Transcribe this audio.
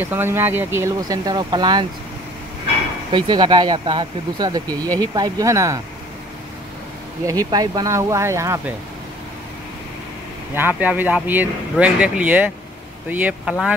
समझ में आ गया कि एल्बो सेंटर और फ्लांज कैसे घटाया जाता है। फिर दूसरा देखिए, यही पाइप जो है ना, यही पाइप बना हुआ है यहाँ पे। यहाँ पे अभी आप ये ड्राइंग देख लिए तो ये